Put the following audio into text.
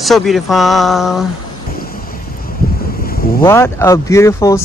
So beautiful. What a beautiful